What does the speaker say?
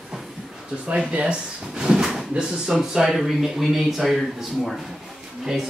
Just like this. This is some cider we made cider this morning. Okay, so.